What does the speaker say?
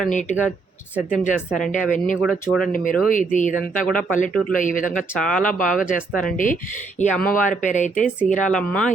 నీట్గా సిద్ధం చేస్తారండి. అవన్నీ కూడా చూడండి మీరు. ఇదంతా కూడా పల్లెటూరులో ఈ విధంగా చాలా బాగా చేస్తారండి. ఈ అమ్మవారి పేరు అయితే సీరాలమ్మ.